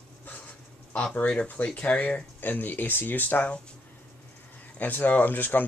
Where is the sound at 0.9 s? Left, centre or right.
Left.